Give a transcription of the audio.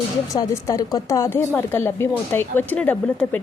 విజయం సాధిస్తారు. కొత్త ఆదాయ మార్గాలు లభ్యమవుతాయి. వచ్చిన డబ్బులతో.